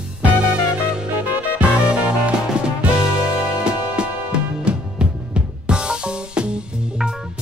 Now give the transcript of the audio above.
(no speech)